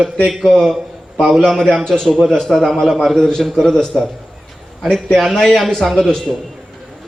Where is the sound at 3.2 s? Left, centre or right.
Centre.